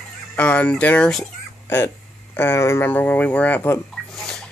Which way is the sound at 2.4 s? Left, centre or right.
Left.